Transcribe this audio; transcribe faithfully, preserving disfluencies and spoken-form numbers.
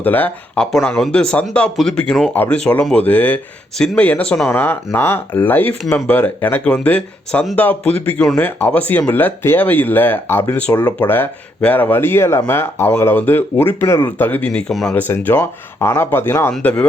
அப்போ நாங்கள் வந்து சந்தா புதுப்பிக்கணும் அப்படின்னு சொல்லும்போது சின்மயி என்ன சொன்னாங்கன்னா, நான் லைஃப் மெம்பர், எனக்கு வந்து சந்தா புதுப்பிக்கணும்னு அவசியம் இல்லை, தேவையில்லை அப்படின்னு சொல்லப்பட வேறு வழியே இல்லாமல் அவங்கள வந்து உறுப்பினர் தகுதி நீக்கம் நாங்கள் செஞ்சோம். ஆனால் பார்த்தீங்கன்னா அந்த விவ.